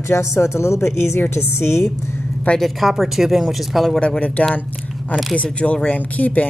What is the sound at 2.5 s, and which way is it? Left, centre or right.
Speech, centre.